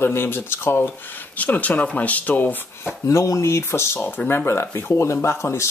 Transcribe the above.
Names it's called. I'm just going to turn off my stove. No need for salt. Remember that. We're holding back on the